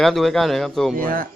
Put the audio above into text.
ครับดูใกล้ๆหน่อยครับซูม นี่ฮะ